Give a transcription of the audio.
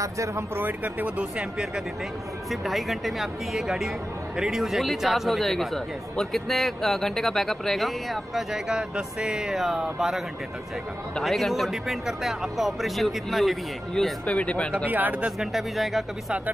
Charger हम provide करते हैं वो 200 एम्पियर का देते हैं। सिर्फ 2.5 घंटे में आपकी ये गाड़ी रेडी हो जाएगी, फुली चार्ज हो जाएगी सर। और कितने घंटे का बैकअप रहेगा? ये आपका जाएगा 10 से 12 घंटे तक जाएगा। 2.5 घंटे वो डिपेंड करता है आपका ऑपरेशन कितना हेवी है, यूज पे भी डिपेंड। कभी 8-10 घंटा भी जाएगा, कभी 7-8।